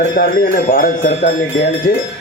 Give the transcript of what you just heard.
સરકારની અને ભારત સરકારની દેન છે.